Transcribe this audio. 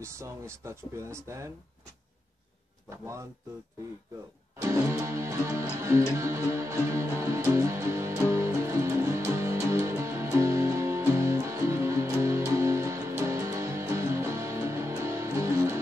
This song is Touch Pure Stand. 1, 2, 3, go.